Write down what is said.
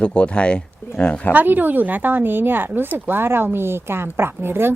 สุโขทัยครับ เท่าที่ดูอยู่นะตอนนี้เนี่ยรู้สึกว่าเรามีการปรับในเรื่อง